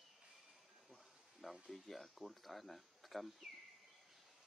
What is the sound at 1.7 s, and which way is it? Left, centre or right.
Speech, centre.